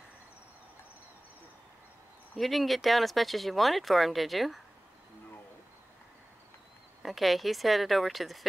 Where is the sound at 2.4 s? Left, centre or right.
Centre.